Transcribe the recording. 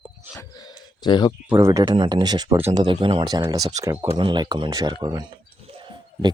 যাই হোক, পুরো ভিডিওটা না টেনে শেষ পর্যন্ত দেখবেন, আমার চ্যানেলটা সাবস্ক্রাইব করবেন, like, comment, share করবেন।